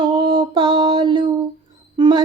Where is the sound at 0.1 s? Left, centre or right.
Centre.